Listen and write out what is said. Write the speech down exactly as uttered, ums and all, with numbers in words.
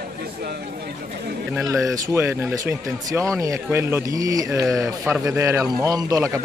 Nelle sue, nelle sue intenzioni è quello di eh, far vedere al mondo la capacità.